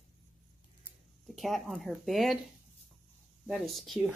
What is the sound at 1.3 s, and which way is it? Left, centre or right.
Speech, centre.